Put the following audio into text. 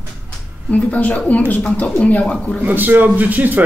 Mówi pan, że pan to umiał akurat. Znaczy od dzieciństwa.